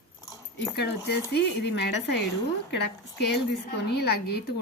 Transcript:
ఇక్కడ వచ్చేసి ఇది మెడ సైడు. ఇక్కడ స్కేల్ తీసుకొని ఇలా గీత.